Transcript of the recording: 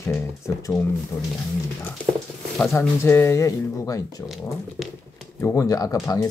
이렇게 석조음돌이 아닙니다. 화산재의 일부가 있죠. 요거 이제 아까 방에.